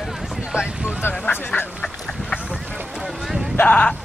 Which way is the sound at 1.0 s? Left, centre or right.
Left.